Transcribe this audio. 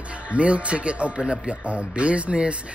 Meal ticket, open up your own business.